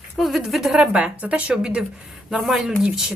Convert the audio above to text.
Ну, відгребе за те, що обідив нормальну дівчину.